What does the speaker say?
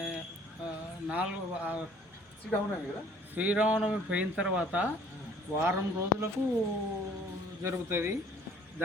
4 శ్రీరామనవమి కదా? శ్రీరామనవమి పోయిన తర్వాత వారం రోజులకు జరుగుతుంది.